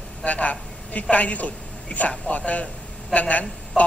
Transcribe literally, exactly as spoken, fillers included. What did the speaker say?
นะครับที่ใกล้ที่สุดอีกสาม quarter ดังนั้นตอน